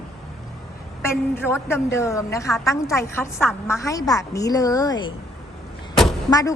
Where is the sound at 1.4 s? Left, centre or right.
Centre.